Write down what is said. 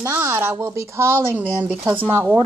Not, I will be calling them because my order.